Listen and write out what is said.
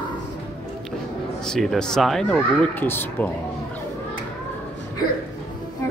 See the sign of Wicked Spoon.